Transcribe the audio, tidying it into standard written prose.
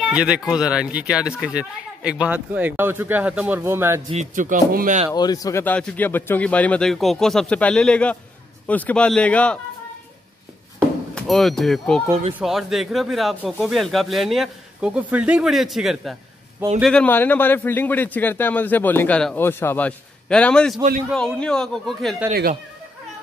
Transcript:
ये देखो जरा इनकी क्या डिस्कशन। एक बात को एक हो चुका है खत्म और वो मैच जीत चुका हूँ मैं। और इस वक्त आ चुकी है बच्चों की बारी, मतलब कोको सबसे पहले लेगा, उसके बाद लेगा। ओ देख कोको के शॉट्स देख रहे हो फिर आप, कोको भी हल्का प्लेयर नहीं है, कोको फील्डिंग बड़ी अच्छी करता है, बाउंड्री अगर मारे ना मारे फील्डिंग बड़ी अच्छी करता है। अहमद से बॉलिंग कर रहा, ओ शाबाश यार अहमद, इस बॉलिंग पे आउट नहीं होगा, कोको खेलता रहेगा।